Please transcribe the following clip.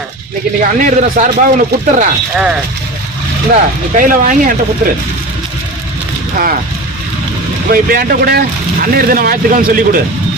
இன்னைக்கு அன்னையர் தினம் சார்பாக உனக்கு கொடுத்துட்றேன். இந்தா, நீ கையில வாங்கி என்கிட்ட கொடுத்துரு. இப்போ என்கிட்ட கூட அன்னையர் தினம் வாழ்த்துக்கள்னு சொல்லி கொடு.